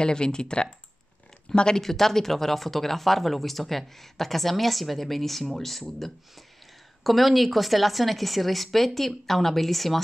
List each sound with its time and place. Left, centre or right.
0.0 s speech: left
1.8 s speech: centre